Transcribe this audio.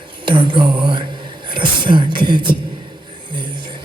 Tug over, રસ્સા ખેંચ.